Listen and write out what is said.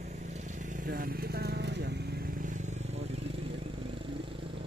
Dan kita yang mau dituju yaitu Gunung Kemis itu.